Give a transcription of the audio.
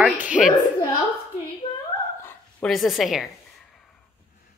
Our kids. What does this say here?